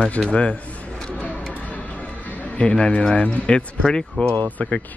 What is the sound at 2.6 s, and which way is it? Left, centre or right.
Speech, left.